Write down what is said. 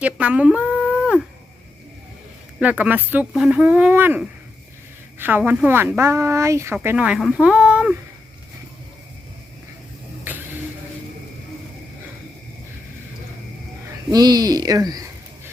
ก็บมาเมื่อๆ แล้วก็มาซุบฮ้อนๆ ข้าวฮ้อนๆ บาย ข้าวไก่น้อยหอมๆ นี่